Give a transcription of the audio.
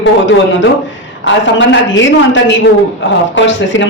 ಇರಬಹುದು ಅನ್ನೋದು. ಆ ಸಂಬಂಧ ಅದೇನು ಅಂತ ನೀವು of course cinema.